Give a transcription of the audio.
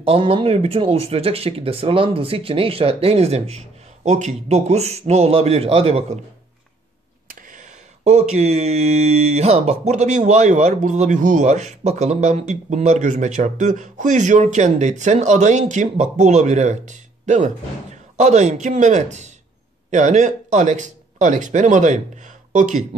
Anlamlı bir bütün oluşturacak şekilde sıralandığı seçeneği işaretleyiniz demiş. Okey. 9 ne olabilir? Hadi bakalım. Okey. Ha bak, burada bir why var. Burada da bir who var. Bakalım, ben ilk bunlar gözüme çarptı. Who is your candidate? Senin adayın kim? Bak, bu olabilir, evet. Değil mi? Adayım kim? Mehmet. Yani Alex. Alex benim adayım. Okey.